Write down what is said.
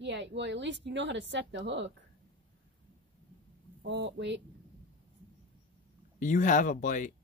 Yeah, well, at least you know how to set the hook. Oh, wait. You have a bite.